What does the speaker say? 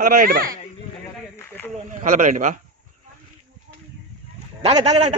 කලබල වෙන්න එපා. කලබල වෙන්න එපා. දාගන්න දාගන්න.